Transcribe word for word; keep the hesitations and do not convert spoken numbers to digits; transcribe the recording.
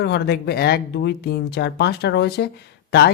ঘরে দেখবে এক, দুই, তিন, চার, পাঁচটা রয়েছে, তাই।